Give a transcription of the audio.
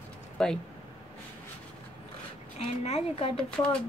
Bye. And now you got the four.